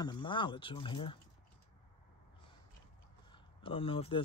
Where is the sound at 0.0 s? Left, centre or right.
Centre.